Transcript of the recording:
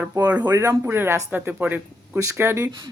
তারপর হরিরামপুরের রাস্তাতে পড়ে কুশকারি।